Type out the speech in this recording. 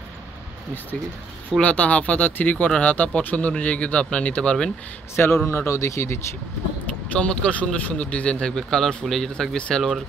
নিচ থেকে ফুল হাতা, হাফ হাতা, থ্রি কোয়ার্টার হাতা, পছন্দ অনুযায়ী কিন্তু আপনারা নিতে পারবেন। স্যালোয়ার ওড়নাটাও দেখিয়ে দিচ্ছি। চমৎকার সুন্দর সুন্দর ডিজাইন থাকবে, কালারফুল। এই যেটা থাকবে সালোয়ারের।